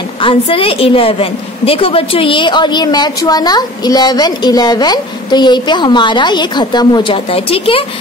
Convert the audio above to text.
Answer है 11। देखो बच्चों ये और ये मैच हुआ ना, 11 11, तो यहीं पे हमारा ये खत्म हो जाता है, ठीक है।